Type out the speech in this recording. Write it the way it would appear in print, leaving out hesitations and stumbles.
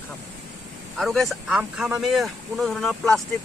খাম। আৰু গাইছ, আম খাম আমি কোনো ধৰণৰ প্লাষ্টিক।